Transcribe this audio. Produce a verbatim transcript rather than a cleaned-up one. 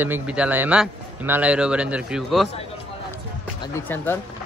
माध्यमिक विद्यालयमा Himalaya Rover ranger क्रुको दीक्षान्त।